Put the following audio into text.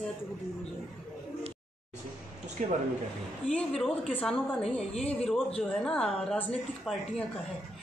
है तो वो दूर हो जाएगी। उसके बारे में क्या कहेंगे? ये विरोध किसानों का नहीं है, ये विरोध जो है ना राजनीतिक पार्टियां का है।